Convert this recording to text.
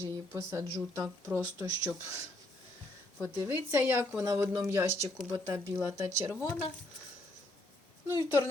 Її посаджу так просто, щоб подивитися, як вона в одному ящику, бо та біла, та червона. Ну і.